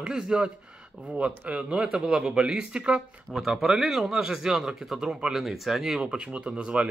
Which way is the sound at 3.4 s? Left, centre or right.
Centre.